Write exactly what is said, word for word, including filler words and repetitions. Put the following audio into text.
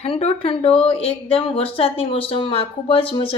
ઠંડો ઠંડો એકદમ વરસાદની મોસમમાં ખૂબ જ મજા.